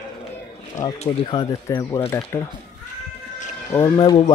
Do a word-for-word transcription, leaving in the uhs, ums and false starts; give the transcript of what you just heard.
आपको दिखा देते हैं पूरा ट्रैक्टर। और मैं वो।